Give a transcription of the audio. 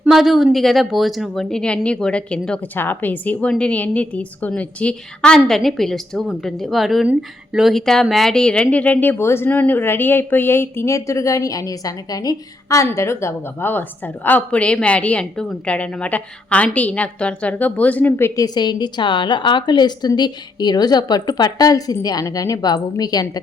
మధు ఉంది కదా, భోజనం వండిని అన్నీ కూడా కింద ఒక చాపేసి వండిని అన్నీ తీసుకొని వచ్చి అందరినీ పిలుస్తూ ఉంటుంది. వరుణ్, లోహిత, మ్యాడీ రండి రండి, భోజనం రెడీ అయిపోయాయి, తినేద్దురు కానీ అనేసి అనగానే అందరూ గబగబా వస్తారు. అప్పుడే మ్యాడీ అంటూ ఉంటాడనమాట, ఆంటీ నాకు త్వర త్వరగా భోజనం పెట్టేసేయండి, చాలా ఆకలేస్తుంది, ఈరోజు ఆ పట్టు పట్టాల్సిందే అనగానే, బాబు మీకు ఎంత